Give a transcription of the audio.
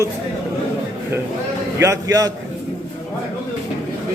Yak yak.